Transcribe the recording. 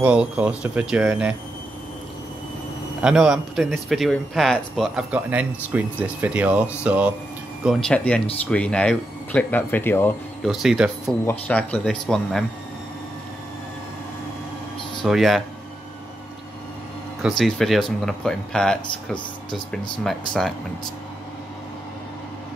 Roller coaster of a journey. I know I'm putting this video in parts, but I've got an end screen for this video, so go and check the end screen out, click that video, you'll see the full wash cycle of this one then. So yeah, because these videos I'm going to put in parts because there's been some excitement.